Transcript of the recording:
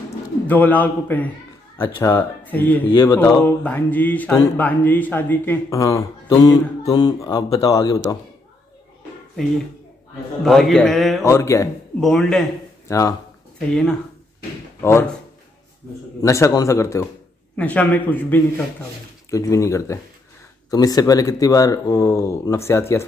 2 लाख रुपए हैं। अच्छा, सही है। ये बताओ। भांजी शादी के। हाँ, तुम आप बताओ, आगे बताओ। सही है। और क्या है? और क्या है? बॉन्ड है। हाँ, सही है ना। और नशा कौन सा करते हो? नशा मैं कुछ भी नहीं करता। कुछ भी नहीं करते। तुम इससे पहले कितनी बार वो नफ्सियाती?